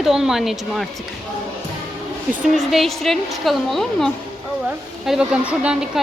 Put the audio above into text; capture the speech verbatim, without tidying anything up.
Olma anneciğim artık. Üstümüzü değiştirelim, çıkalım, olur mu? Olur. Hadi bakalım şuradan dikkat.